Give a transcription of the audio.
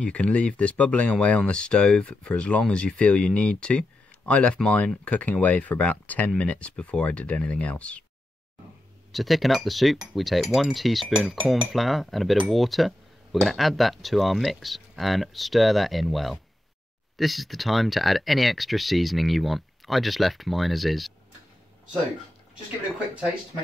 You can leave this bubbling away on the stove for as long as you feel you need to. I left mine cooking away for about 10 minutes before I did anything else. To thicken up the soup, we take 1 teaspoon of cornflour and a bit of water. We're going to add that to our mix and stir that in well. This is the time to add any extra seasoning you want. I just left mine as is. So, just give it a quick taste, make